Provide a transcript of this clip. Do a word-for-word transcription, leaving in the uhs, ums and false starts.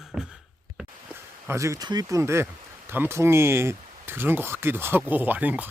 아직 초입부인데 단풍이 들은 것 같기도 하고 아닌 것.